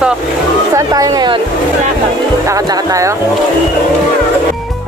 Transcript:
So, saan tayo ngayon? Lakad-lakad tayo?